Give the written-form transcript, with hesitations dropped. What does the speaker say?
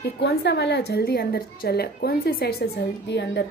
कि कौन सा वाला जल्दी अंदर चले, कौन सी साइड से जल्दी अंदर।